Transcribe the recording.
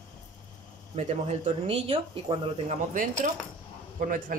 Metemos el tornillo y cuando lo tengamos dentro, con nuestro